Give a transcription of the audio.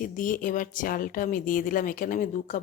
দিয়ে এবার চালটা আমি দিয়ে দিলাম। এখানে আমি 2 কাপ।